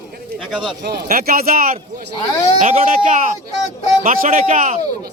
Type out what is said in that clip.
1000 11 টাকা, 500 টাকা।